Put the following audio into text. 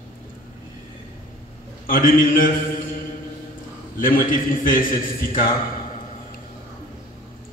An 2009, lè mwen te fin fè sètifika.